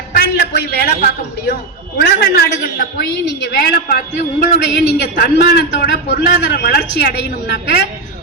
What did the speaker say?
ஜப்பான்ல போய் வேலை பார்க்க முடியும். உலக நாடுகள்ல போய் நீங்க வேலை பார்த்து உங்களுடைய நீங்க தன்மானத்தோட பொருளாதார வளர்ச்சி அடையணும்னாக்க.